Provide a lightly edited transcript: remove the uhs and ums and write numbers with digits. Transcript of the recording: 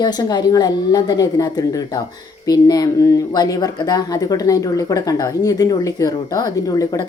അത്യാവശ്യം കാര്യങ്ങളെല്ലാം തന്നെ ഇതിനകത്തുണ്ട് കേട്ടോ. പിന്നെ വലിയവർക്ക് അതാ അതുകൊണ്ട് അതിന്റെ ഉള്ളിൽ കൂടെ കണ്ടോ, ഇനി ഇതിന്റെ ഉള്ളിൽ കയറും കേട്ടോ. ഇതിന്റെ ഉള്ളിൽ കൂടെ.